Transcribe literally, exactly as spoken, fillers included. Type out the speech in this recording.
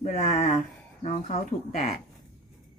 เวลาน้องเขาถูกแดด